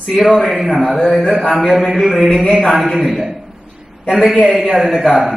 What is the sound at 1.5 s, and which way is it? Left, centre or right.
A man's voice, centre.